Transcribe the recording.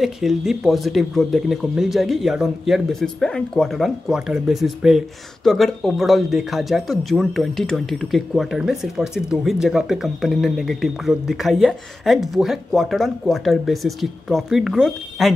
एक healthy positive growth देखने को मिल जाएगी year on year basis पे and quarter on quarter basis पे। तो अगर ओवरऑल देखा जाए तो जून 2022 के क्वार्टर में सिर्फ और सिर्फ दो ही जगह पे कंपनी ने नेगेटिव ग्रोथ दिखाई है एंड वो है quarter on quarter basis की profit growth and